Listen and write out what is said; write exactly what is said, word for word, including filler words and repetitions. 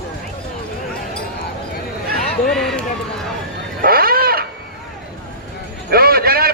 ఆ! యో, జనాలు.